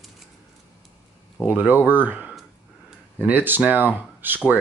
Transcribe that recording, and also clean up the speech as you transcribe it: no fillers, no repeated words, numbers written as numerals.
Fold it over, and it's now square.